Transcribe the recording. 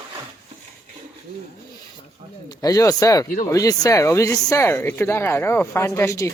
এই যে sir, Abhijit sir, Abhijit sir, একটু দেখান। ও ফ্যান্টাস্টিক।